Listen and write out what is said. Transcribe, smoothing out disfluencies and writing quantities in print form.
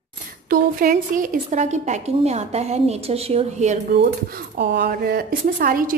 तो फ्रेंड्स, ये इस तरह की पैकिंग में आता है, nature sure hair growth, और इसमें सारी चीज़।